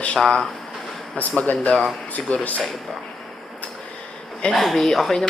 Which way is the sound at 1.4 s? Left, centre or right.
Left.